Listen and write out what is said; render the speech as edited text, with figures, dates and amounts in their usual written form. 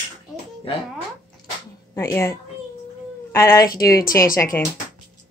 Yeah? Not yet. I can do TH9K.